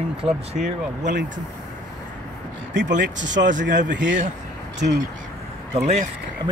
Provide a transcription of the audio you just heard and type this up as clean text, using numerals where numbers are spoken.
Clubs here of Wellington. People exercising over here to the left.